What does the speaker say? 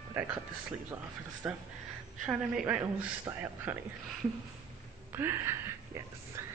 But I cut the sleeves off and stuff. Trying to make my own style, honey. Yes.